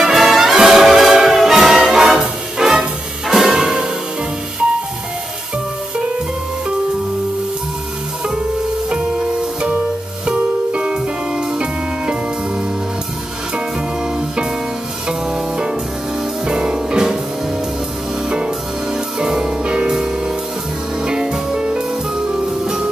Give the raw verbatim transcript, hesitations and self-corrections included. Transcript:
(no speech)